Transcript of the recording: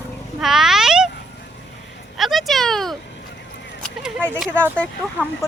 ভাই, ও কুচু। ভাই দেখে দাও তো একটু হাম করে।